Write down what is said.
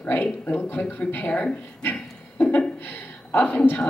Right? Little quick repair. Oftentimes,